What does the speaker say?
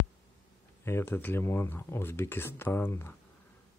Этот лимон Узбекистан.